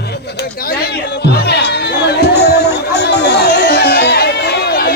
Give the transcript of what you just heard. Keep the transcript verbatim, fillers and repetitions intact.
ஏண்டி?